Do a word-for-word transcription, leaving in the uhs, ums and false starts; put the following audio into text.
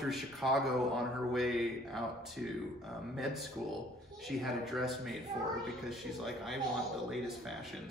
Through Chicago on her way out to um, med school, she had a dress made for her because she's like, I want the latest fashion.